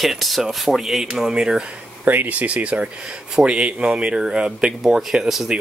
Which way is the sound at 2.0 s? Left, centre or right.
Right.